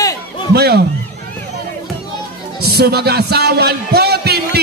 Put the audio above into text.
Mayor. Sumagasa 1 14.